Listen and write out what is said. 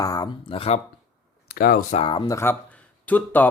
3นะครับ 93 นะครับ ชุดต่อ